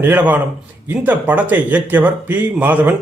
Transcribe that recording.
நீலவானம். இந்த படத்தை இயக்கியவர் பி. மாதவன்.